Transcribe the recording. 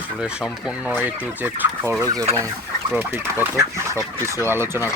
আসলে সম্পূর্ণ A to Z খরচ এবং প্রফিট কত সব কিছু আলোচনা।